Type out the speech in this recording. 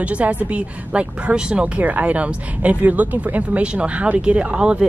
It just has to be like personal care items. And if you're looking for information on how to get it, all of it